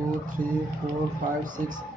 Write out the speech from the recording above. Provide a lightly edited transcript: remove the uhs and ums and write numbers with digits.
2, 3, 4, 5, 6.